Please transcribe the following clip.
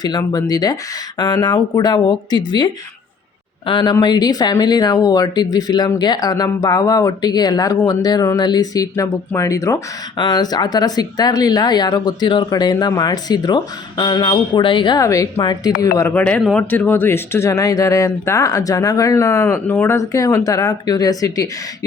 Film ಬಂದಿದೆ. ನಾವು ಕೂಡ ಹೋಗ್ತಿದ್ವಿ. ನಮ್ಮ ಇಡೀ ಫ್ಯಾಮಿಲಿ ನಾವು ಹೊರಟಿದ್ವಿ ಫಿಲಮ್ಗೆ. ನಮ್ಮ ಭಾವ ಒಟ್ಟಿಗೆ ಎಲ್ಲರಿಗೂ ಒಂದೇ ರೋನಲ್ಲಿ ಸೀಟನ್ನ ಬುಕ್ ಮಾಡಿದರು. ಆ ಥರ ಸಿಗ್ತಾ ಇರಲಿಲ್ಲ, ಯಾರೋ ಗೊತ್ತಿರೋರ ಕಡೆಯಿಂದ ಮಾಡಿಸಿದ್ರು. ನಾವು ಕೂಡ ಈಗ ವೆಯ್ಟ್ ಮಾಡ್ತಿದ್ದೀವಿ ಹೊರಗಡೆ. ನೋಡ್ತಿರ್ಬೋದು ಎಷ್ಟು ಜನ ಇದ್ದಾರೆ ಅಂತ. ಆ ಜನಗಳನ್ನ ನೋಡೋದಕ್ಕೆ ಒಂಥರ ಕ್ಯೂರಿಯಾಸಿಟಿ.